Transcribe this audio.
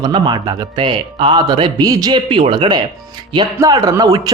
ಮಾಡಲಾಗತ್ತೆ. ಆದರೆ ಬಿಜೆಪಿ ಒಳಗಡೆ ಯತ್ನಾಳ್ರನ್ನ.